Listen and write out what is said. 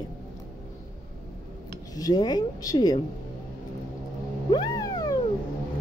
Gente!